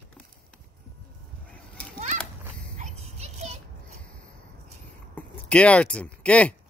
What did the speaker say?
Geh, Arten, geh.